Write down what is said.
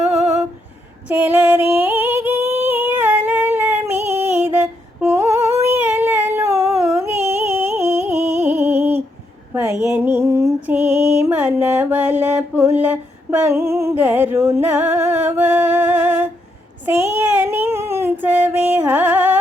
చెలరేగి అలల మీద ఊయలలోగి పయనించే మనవలపుల బంగారు నావ శయనించవే.